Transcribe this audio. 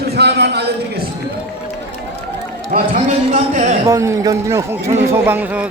사안 알려드리겠습니다. 작년 이맘때 이번 경기는 홍천소방서.